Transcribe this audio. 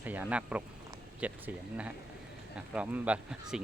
พญานาคปรกเจ็ดเศียรนะฮะ พร้อมสิ่ง